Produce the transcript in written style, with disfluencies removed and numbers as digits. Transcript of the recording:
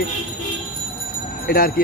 এটা আর কি।